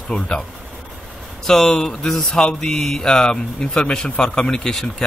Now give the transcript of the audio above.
Scroll down. So this is how the information for communication.